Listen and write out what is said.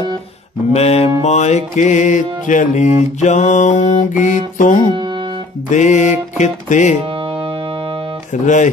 मैं मायके चली जाऊंगी तुम देखते रही।